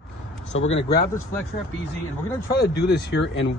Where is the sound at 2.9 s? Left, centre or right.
Left.